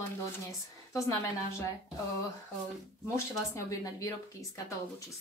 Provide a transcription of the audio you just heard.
Len dodnes. To znamená, že môžete vlastne objednať výrobky z katalógu číslo.